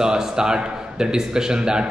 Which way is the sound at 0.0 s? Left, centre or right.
Centre.